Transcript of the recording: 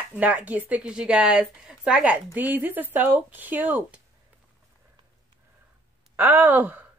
Not get stickers, you guys. So I got these. These are so cute. Oh,